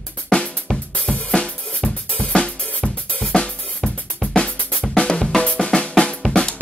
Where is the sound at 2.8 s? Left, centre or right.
Left.